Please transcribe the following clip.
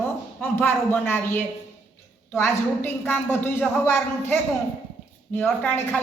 સંભારો બનાવીએ. તો આજ રૂટિન કામ બધું જ સવારનું થઈ ગયું ને અટાણે ખાલી.